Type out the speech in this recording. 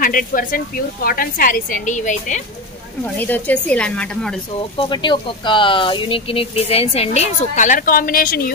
100% pure cotton saris అండి ఇవైతే. ఇది వచ్చేసి ఇలా అనమాట మోడల్. సో ఒక్కొక్కటి ఒక్కొక్క unique unique designs అండి. So colour combination.